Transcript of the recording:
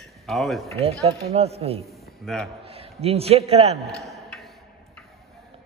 Auzi? Vezi că cunosc lui. Da. Din ce cran?